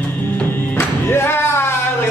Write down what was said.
Yeah!